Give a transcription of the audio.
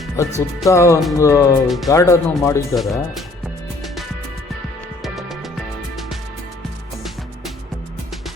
ಅದು ಸುತ್ತ ಒಂದು ಗಾರ್ಡನ್ನು ಮಾಡಿದ್ದಾರೆ.